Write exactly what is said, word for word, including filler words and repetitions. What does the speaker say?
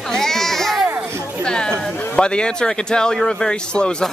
By the answer, I can tell you're a very slow zombie.